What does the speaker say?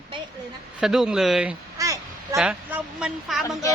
เป๊ะเลยนะ สะดุ้งเลย ไอ้เรา นะ เรามันความบังเอิ